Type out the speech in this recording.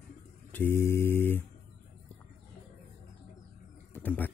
di tempat.